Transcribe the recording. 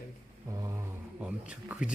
엄청 그지.